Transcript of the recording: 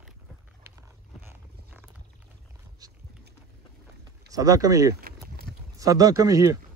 Saddam, come here. Saddam, come here.